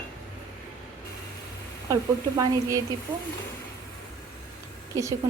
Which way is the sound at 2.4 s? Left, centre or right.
Centre.